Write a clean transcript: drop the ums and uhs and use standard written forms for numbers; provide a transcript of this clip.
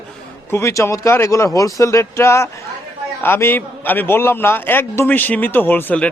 খুবই চমৎকার। এগুলোর হোলসেল রেটটা আমি বললাম না, একদমই সীমিত হোলসেল রেট।